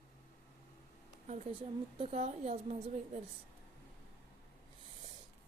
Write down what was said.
Arkadaşlar, mutlaka yazmanızı bekleriz.